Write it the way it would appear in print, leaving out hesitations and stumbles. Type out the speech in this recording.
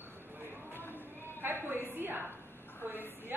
Kaj poezija? Poezija.